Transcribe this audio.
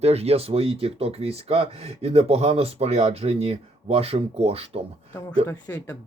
Теж є свої тікток війська і непогано споряджені вашим коштом. Потому что все это.